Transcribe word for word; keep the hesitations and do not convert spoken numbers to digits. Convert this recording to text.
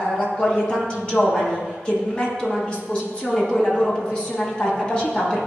Raccoglie tanti giovani che mettono a disposizione poi la loro professionalità e capacità per